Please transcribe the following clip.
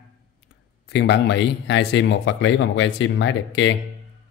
Phiên bản Mỹ, hai sim, một vật lý và một eSIM, máy đẹp keng.